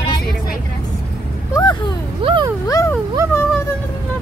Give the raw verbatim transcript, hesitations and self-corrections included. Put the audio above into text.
Woohoo, woo, woo, woo, woo.